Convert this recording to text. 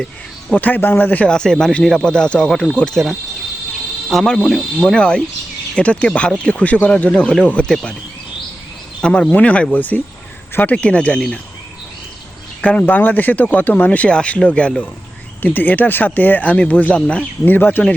কোথায় বাংলাদেশের আছে মানুষ নিরাপদে আছে, অঘটন ঘটছে না? আমার মনে মনে হয় এটাকে ভারতকে খুশি করার জন্য হলেও হতে পারে, আমার মনে হয় বলছি, সঠিক কিনা জানি না। কারণ বাংলাদেশে তো কত মানুষই আসলো গেল, কিন্তু এটার সাথে আমি বুঝলাম না নির্বাচনের।